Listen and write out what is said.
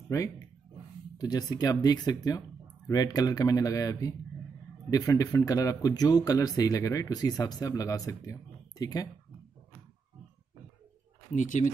Right. तो जैसे कि आप देख सकते हो रेड कलर का मैंने लगाया अभी, different different colour, आपको जो कलर सही लगे राइट उसी हिसाब से आप लगा सकते हो, ठीक है। नीचे में।